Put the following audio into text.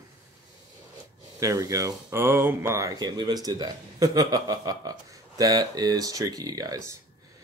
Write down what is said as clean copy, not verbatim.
There we go. Oh my, I can't believe I just did that. That is tricky, you guys.